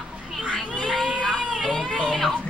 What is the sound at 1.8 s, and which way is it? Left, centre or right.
Speech, centre.